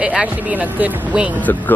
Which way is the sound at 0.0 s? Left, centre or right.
Centre.